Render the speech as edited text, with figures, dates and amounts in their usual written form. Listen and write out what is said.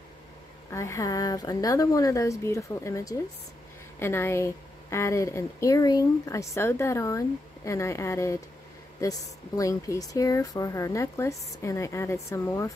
I have another one of those beautiful images, and I added an earring. I sewed that on, and I added this bling piece here for her necklace, and I added some more.